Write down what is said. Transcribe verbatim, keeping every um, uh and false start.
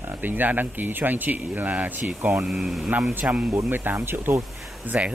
À, tính ra đăng ký cho anh chị là chỉ còn năm trăm bốn mươi tám triệu thôi, rẻ.